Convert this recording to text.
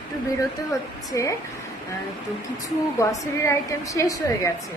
একটু বেরোতে হচ্ছে, তো কিছু গ্রসারির আইটেম শেষ হয়ে গেছে।